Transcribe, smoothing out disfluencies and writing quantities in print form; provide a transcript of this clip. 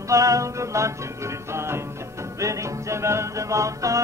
Well, good lunch and good fine. We need to build about.